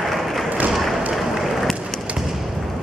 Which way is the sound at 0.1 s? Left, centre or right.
Centre.